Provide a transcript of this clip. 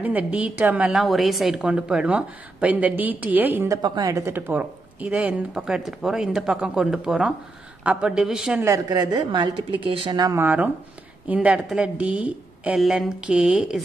இந்த D term எல்லாம் ஒரே சைடு கொண்டு போயிடுவோம். இப்போ இந்த டிடியை இந்த பக்கம் எடுத்துகிட்டு போகிறோம். இதை எந்த பக்கம் எடுத்துகிட்டு போகிறோம்? இந்த பக்கம் கொண்டு போகிறோம். அப்போ டிவிஷனில் இருக்கிறது மல்டிப்ளிகேஷனாக மாறும். இந்த இடத்துல d ln k is.